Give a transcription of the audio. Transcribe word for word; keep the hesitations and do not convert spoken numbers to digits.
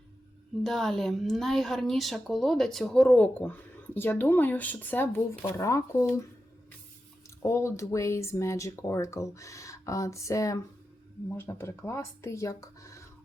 Далі, найгарніша колода цього року. Я думаю, що це був оракул Old Ways Magic Oracle. Це можна перекласти як.